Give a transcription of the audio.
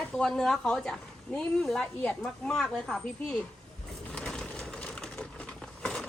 ตัวเนื้อเขาจะนิ่มละเอียดมากๆเลยค่ะพี่ๆ